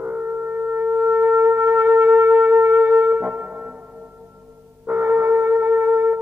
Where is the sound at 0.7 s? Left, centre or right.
Right.